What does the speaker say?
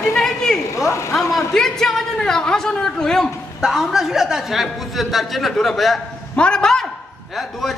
નહીં જી. આમ આમ તેજ છે આજુ આંસોનું એટલું એમ. તો આમના શું લેતા છે? સાહેબ પૂછશે તાર કેટલા ઢોરા ભયા? મારે 12. હે દુવા.